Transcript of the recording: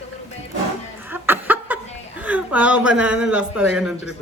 Mga kabanana, last talaga ng trip.